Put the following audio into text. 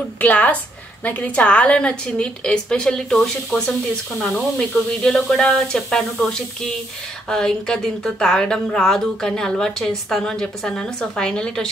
Glass నాకు ఇది చాలా నచ్చింది. ఎస్పెషల్లీ టోషిత్ కోసం తీసుకున్నాను. మీకు వీడియోలో కూడా చెప్పాను టోషిత్కి ఇంకా దీంతో తాగడం రాదు కానీ అలవాటు చేస్తాను అని చెప్పేసి అన్నాను. So finally టోషిత్.